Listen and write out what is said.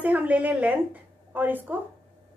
से हम ले लें लेंथ और इसको।